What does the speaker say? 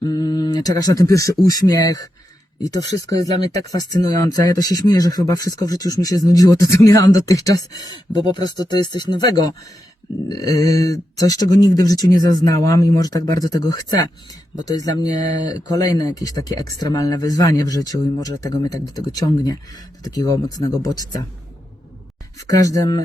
Czekasz na ten pierwszy uśmiech. I to wszystko jest dla mnie tak fascynujące. Ja to się śmieję, że chyba wszystko w życiu już mi się znudziło, to co miałam dotychczas, bo po prostu to jest coś nowego. Coś, czego nigdy w życiu nie zaznałam i może tak bardzo tego chcę, bo to jest dla mnie kolejne jakieś takie ekstremalne wyzwanie w życiu i może tego mnie tak do tego ciągnie, do takiego mocnego bodźca. W każdym